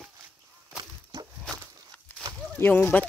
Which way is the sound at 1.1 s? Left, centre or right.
Right.